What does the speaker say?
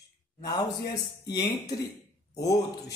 náuseas e entre outros.